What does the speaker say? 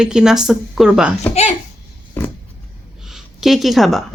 কি নাস্তা করবা? কি কি খাবা?